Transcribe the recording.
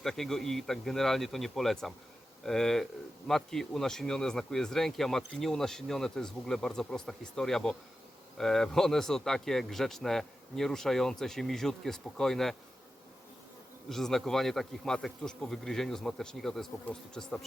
Takiego i tak generalnie to nie polecam. Matki unasienione znakuję z ręki, a matki nieunasienione to jest w ogóle bardzo prosta historia, bo one są takie grzeczne, nieruszające się, miziutkie, spokojne, że znakowanie takich matek tuż po wygryzieniu z matecznika to jest po prostu czysta